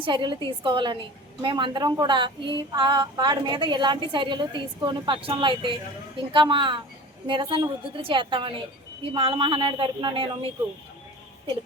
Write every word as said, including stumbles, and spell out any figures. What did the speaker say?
చర్యలు తీసుకోవాలని మేమందరం కూడా ఈ ఆ వాడి మీద ఎలాంటి చర్యలు తీసుకోని పక్షంలో అయితే ఇంకా మా నిరసన ఉధృతి చేస్తామని ఈ మాల మహానాడు తరపున నేను మీకు తెలుపు.